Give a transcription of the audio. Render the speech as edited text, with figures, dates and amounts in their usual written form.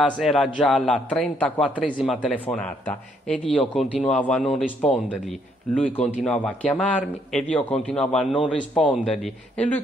Era già alla 34esima telefonata ed io continuavo a non rispondergli. Lui continuava a chiamarmi ed io continuavo a non rispondergli e lui